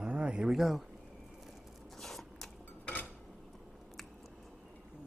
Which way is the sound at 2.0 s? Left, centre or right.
Centre.